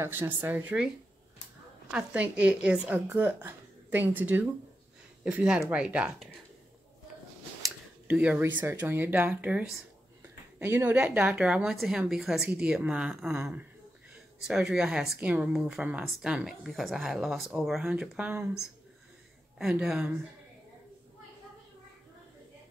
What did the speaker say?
Surgery. I think it is a good thing to do if you had a right doctor. Do your research on your doctors. And you know, that doctor, I went to him because he did my surgery. I had skin removed from my stomach because I had lost over 100 pounds. And